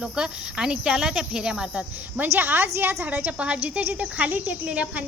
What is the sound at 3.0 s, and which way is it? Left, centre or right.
Speech, right.